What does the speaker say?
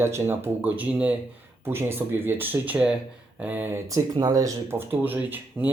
Na pół godziny, później sobie wietrzycie. Cykl należy powtórzyć. Nie.